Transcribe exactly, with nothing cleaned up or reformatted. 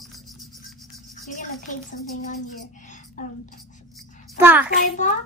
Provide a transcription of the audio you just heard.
You're gonna paint something on your um, box. Box.